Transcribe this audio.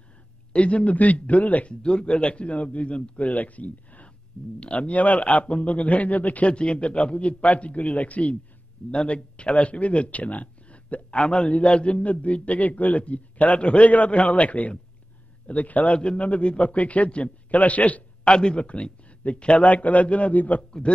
এই জন্য দুই ধরে রাখছি, জোর করে রাখছি, যেন দুইজন করে রাখছি। আমি আবার আপন লোকে ধরে যেতে খেলছি, কিন্তু একটা অপোজিট পার্টি করে রাখছি, মানে খেলা সুবিধা হচ্ছে না। আমার লীলার জন্য দুইটাকে করে রাখছি, খেলাটা হয়ে গেল তখন আলাদা হয়ে গেল। এটা খেলার জন্য আমরা দুই পক্ষে খেলছেন, খেলা শেষ, আর দুই পক্ষ নেই। খেলা করার জন্য দুই পক্ষ।